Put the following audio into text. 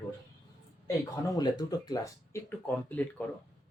এই ঘনমূলের দুটো ক্লাস একটু কমপ্লিট করো।